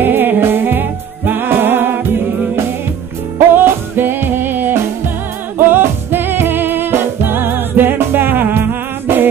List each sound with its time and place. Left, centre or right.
0.0 s music: right
3.5 s music: right